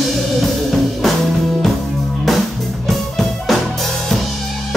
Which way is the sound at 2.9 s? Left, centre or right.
Centre.